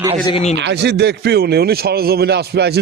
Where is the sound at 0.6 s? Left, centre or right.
Right.